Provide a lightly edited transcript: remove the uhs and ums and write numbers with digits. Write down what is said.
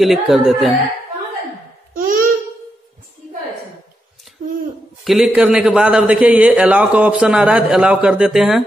Click कर देते हैं। क्लिक करने के बाद अब देखिए ये अलाउ का ऑप्शन आ रहा है, तो अलाउ कर देते हैं।